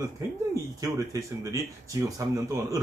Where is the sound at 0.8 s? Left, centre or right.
Centre.